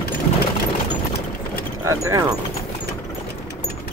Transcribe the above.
God damn.